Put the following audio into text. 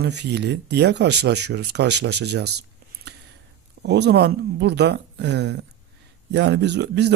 Fiili diye karşılaşacağız. O zaman burada yani biz de.